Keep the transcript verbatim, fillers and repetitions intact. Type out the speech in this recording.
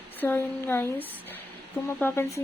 So, yun guys, kung mapapansin